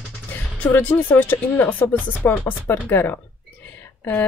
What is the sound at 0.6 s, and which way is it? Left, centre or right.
Speech, left.